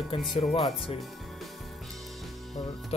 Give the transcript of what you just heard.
Консервации.